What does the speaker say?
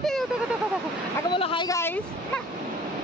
দেখো দেখো দেখো, আগে বলো হাই গাইস।